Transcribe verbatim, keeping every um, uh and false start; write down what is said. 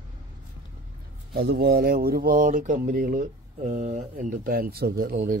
അതുപോലെ ഒരുപാട് കമ്പനികൾ ഉണ്ട് പാൻസൊക്കെ നമ്മുടെ.